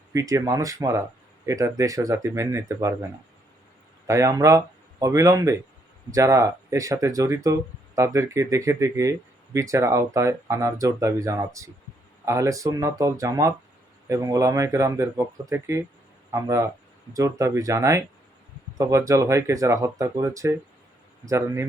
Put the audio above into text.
পিটিয়ে মানুষ মারা, এটা দেশ ও জাতি মেনে নিতে পারবে না। তাই আমরা অবিলম্বে যারা এর সাথে জড়িত তাদেরকে দেখে দেখে বিচার আওতায় আনার জোর দাবি জানাচ্ছি। আহলে সুন্নাত ওয়াল জামাত এবং ওলামায়ে কেরামদের পক্ষ থেকে আমরা জোর দাবি জানাই, তোফাজ্জল ভাইকে যারা হত্যা করেছে, যারা।